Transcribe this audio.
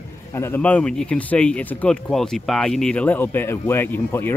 And at the moment you can see it's a good quality bar. You need a little bit of work. You can put your